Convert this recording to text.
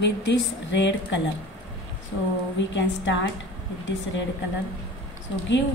With this red color. So we can start with this red color. So give.